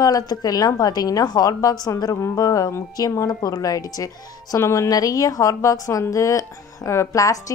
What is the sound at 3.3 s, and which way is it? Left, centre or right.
A woman's voice, left.